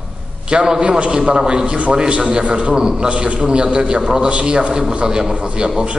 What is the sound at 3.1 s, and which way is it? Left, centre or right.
Speech, right.